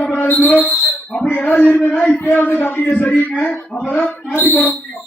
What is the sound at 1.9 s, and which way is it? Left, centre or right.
Speech, left.